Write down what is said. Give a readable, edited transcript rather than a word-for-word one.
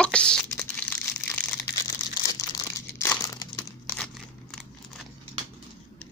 Box.